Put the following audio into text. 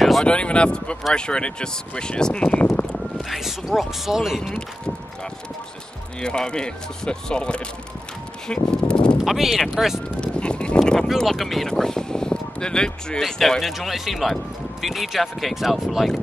I don't even have to put pressure in, it just squishes. That is rock solid. That's just, you know what I mean? It's just so solid. I'm eating a crisp. I feel like I'm eating a crisp. It literally is like... No, do you know what it seemed like? If you leave Jaffa Cakes out for like